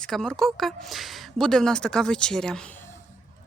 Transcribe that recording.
Морковка. Буде в нас така вечеря.